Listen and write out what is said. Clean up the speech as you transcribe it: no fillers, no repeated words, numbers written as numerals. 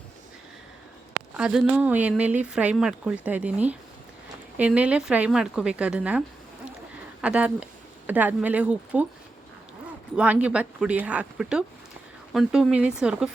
ಅದನ್ನು ಎಣ್ಣೆಲಿ ಫ್ರೈ ಮಾಡ್ಕೊಳ್ತಾ ಇದ್ದೀನಿ. ಎಣ್ಣೆಲೇ ಫ್ರೈ ಮಾಡ್ಕೋಬೇಕು ಅದನ್ನು. ಅದಾದಮೇಲೆ ಉಪ್ಪು, ವಾಂಗಿಬಾತ್ ಪುಡಿ ಹಾಕ್ಬಿಟ್ಟು ಒಂದು 2 ಮಿನಿಟ್ಸ್ವರೆಗೂ.